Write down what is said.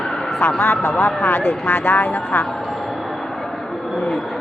สามารถแบบว่าพาเด็กมาได้นะคะ นี่